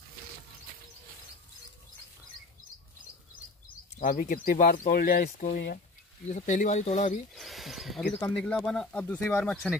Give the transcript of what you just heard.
अभी कितनी बार तोड़ लिया इसको? ये सब पहली बार ही तोड़ा अभी। अभी तो कम निकला अपन, अब दूसरी बार में अच्छा निकला।